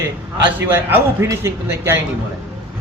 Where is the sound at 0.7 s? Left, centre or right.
Right.